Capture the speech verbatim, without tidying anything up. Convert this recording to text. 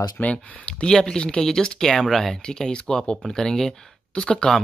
Last में। तो ये एप्लीकेशन क्या है, ये जस्ट कैमरा है, ठीक है। इसको आप ओपन करेंगे तो उसका काम।